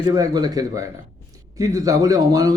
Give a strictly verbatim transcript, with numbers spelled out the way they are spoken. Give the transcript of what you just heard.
বা একবেলা খেতে পারে না, কিন্তু তা বলে অমানবিক।